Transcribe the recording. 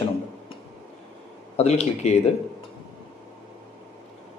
ഉണ്ട്. അതിൽ ക്ലിക്ക് ചെയ്ത്.